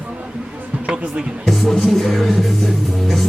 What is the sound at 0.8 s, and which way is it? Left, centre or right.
Speech, right.